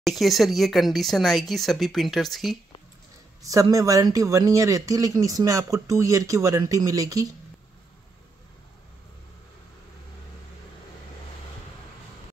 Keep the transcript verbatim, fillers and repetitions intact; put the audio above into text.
देखिए सर, ये कंडीशन आएगी सभी प्रिंटर्स की। सब में warranty one year रहती है, लेकिन इसमें आपको टू ईयर की वारंटी मिलेगी।